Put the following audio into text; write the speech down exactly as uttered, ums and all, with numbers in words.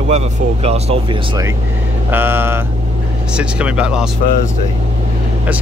Weather forecast, obviously, uh, since coming back last Thursday. It's